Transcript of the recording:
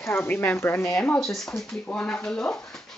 Can't remember her name. I'll just quickly go and have a look.